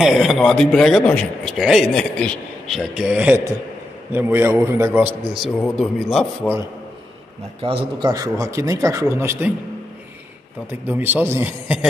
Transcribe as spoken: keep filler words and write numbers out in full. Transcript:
Eu não ando em brega não, gente. Mas espera aí, né? Deixa, deixa quieto. Minha mulher ouve um negócio desse, eu vou dormir lá fora. Na casa do cachorro. Aqui nem cachorro nós tem. Então tem que dormir sozinho.